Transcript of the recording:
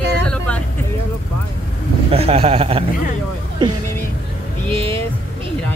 Que Dios lo pague. Que Dios lo pague. Mire, mire, 10. Mira.